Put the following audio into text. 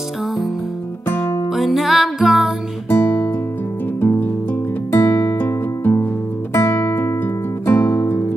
Song when I'm gone.